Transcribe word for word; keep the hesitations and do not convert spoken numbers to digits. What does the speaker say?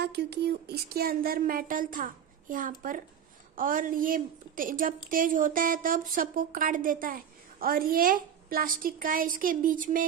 क्योंकि इसके अंदर मेटल था यहाँ पर, और ये ते, जब तेज होता है तब सबको काट देता है। और ये प्लास्टिक का है, इसके बीच में।